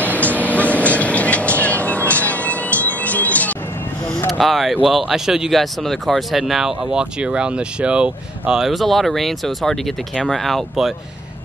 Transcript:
All right, well, I showed you guys some of the cars heading out. I walked you around the show. It was a lot of rain, so it was hard to get the camera out, but